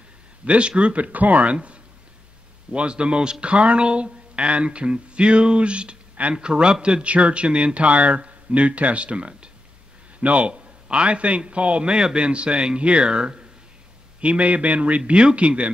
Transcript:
This group at Corinth was the most carnal and confused and corrupted church in the entire New Testament. No, I think Paul may have been saying here, he may have been rebuking them.